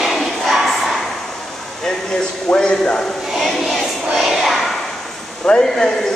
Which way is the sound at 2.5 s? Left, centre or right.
Left.